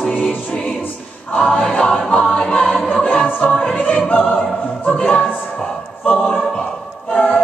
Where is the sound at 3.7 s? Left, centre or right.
Left.